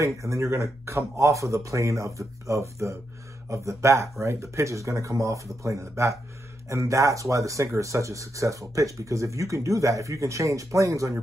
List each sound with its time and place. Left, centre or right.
0.0 s speech: right